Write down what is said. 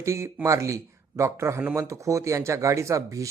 मारली. डॉक्टर हनुमंत खोत यांच्या गाडीचा भीषण.